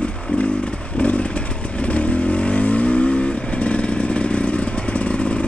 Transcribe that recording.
(no speech)